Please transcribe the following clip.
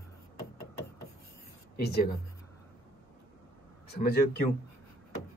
इस जगह पे, समझो क्यों।